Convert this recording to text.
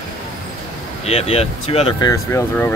Yep, yeah, two other Ferris wheels are over.